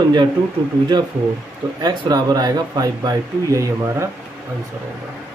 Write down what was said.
1 जा 2, 2 2 जा 4, तो x बराबर आएगा 5/2, यही हमारा आंसर होगा।